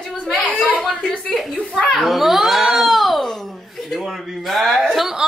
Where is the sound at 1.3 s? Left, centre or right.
Centre.